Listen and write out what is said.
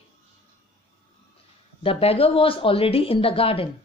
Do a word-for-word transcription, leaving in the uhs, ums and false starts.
The beggar was already in the garden.